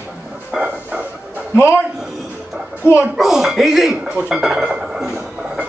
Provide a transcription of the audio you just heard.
Come on. Go on. Easy.